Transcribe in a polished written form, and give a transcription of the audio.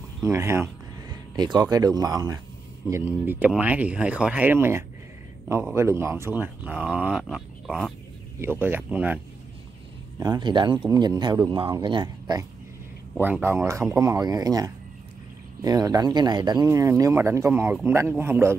Nghe không? Thì có cái đường mòn nè, nhìn đi trong máy thì hơi khó thấy lắm cả nhà. Nó có cái đường mòn xuống nè, nó có vô cái gập nền. Đó thì đánh cũng nhìn theo đường mòn cả nhà. Đây, hoàn toàn là không có mồi nha cả nhà. Đánh cái này đánh, nếu mà đánh có mồi cũng đánh cũng không được.